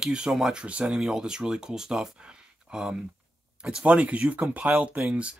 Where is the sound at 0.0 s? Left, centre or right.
Centre.